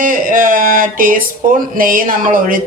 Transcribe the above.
Teaspoon നെയ്യ് നമ്മൾ.